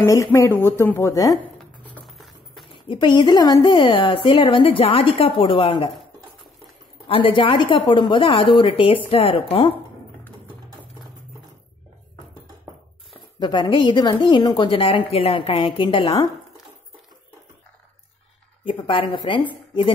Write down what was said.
Milk mat ஊற்றும் போது இப்போ இதில் வந்து சிலர் வந்து ஜாதிக்காய் போடுவாங்க. அந்த ஜாதிக்காய் போடும்போது அது ஒரு டேஸ்டாக இருக்கும். இப்போ பாருங்க, இது வந்து இன்னும் கொஞ்ச நேரம் கிண்டலாம். இப்போ பாருங்க ஃப்ரெண்ட்ஸ், இது